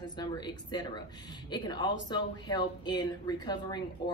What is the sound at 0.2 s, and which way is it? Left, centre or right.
Speech, centre.